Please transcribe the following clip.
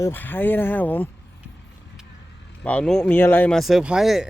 อร์ไพรส์นะครับผม บ่าวนุมีอะไรมาเซอร์ไพรส์